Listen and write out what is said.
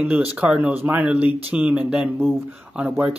Louis Cardinals minor league team and then moved on a work